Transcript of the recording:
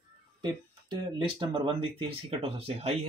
पिप्ट list number 1 दिखती है, इसकी कट ऑफ सबसे हाई है।